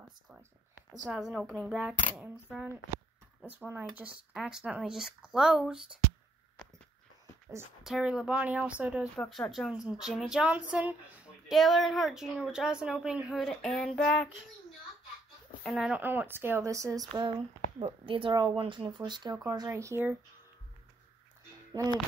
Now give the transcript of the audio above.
Collection. This has an opening back and front. This one I just accidentally just closed. Terry Labonte also does, Buckshot Jones and Jimmy Johnson. Dale Earnhardt Jr., which has an opening hood and back. And I don't know what scale this is, though. But these are all 1/24 scale cars right here. Then